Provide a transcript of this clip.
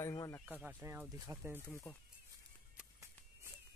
भाई वहाँ नक्का काट रहे हैं, आओ दिखाते हैं तुमको।